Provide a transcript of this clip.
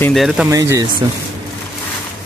Entenderam o tamanho disso?